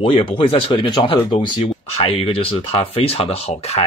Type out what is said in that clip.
我也不会在车里面装太多东西。还有一个就是它非常的好开。